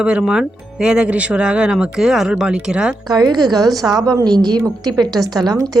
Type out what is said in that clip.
சிவபெருமான் வேதகிரீஸ்வராக நமக்கு அருள் பாலிக்கிறார். கழுகுகள் சாபம் நீங்கி முக்தி பெற்ற ஸ்தலம்.